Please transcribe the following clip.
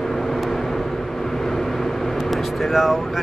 A este lado.